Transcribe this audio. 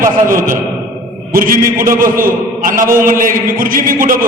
बसायचं होतं. गुरुजी, मी कुठं बसू? अण्णाभाऊ म्हणले, मी गुरुजी, मी कुठं बसू?